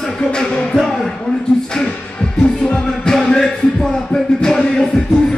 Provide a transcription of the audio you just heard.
Comme un vandale, on est tous faits, tous sur la même planète. C'est pas la peine de parler, on sait tous.